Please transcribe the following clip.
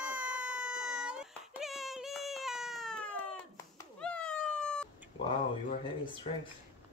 Wow, you are having strength.